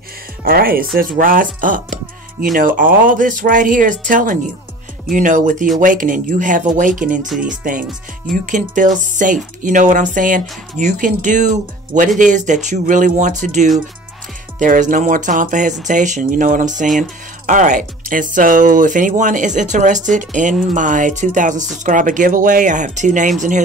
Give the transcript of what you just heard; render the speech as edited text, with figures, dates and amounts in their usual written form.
All right, it says rise up. You know, all this right here is telling you, you know, with the awakening, you have awakened into these things. You can feel safe. You know what I'm saying? You can do what it is that you really want to do. There is no more time for hesitation. You know what I'm saying? All right. And so if anyone is interested in my 2,000 subscriber giveaway, I have two names in here.